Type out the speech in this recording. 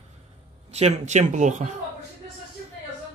Чем плохо? Робиш, іди застібни, я.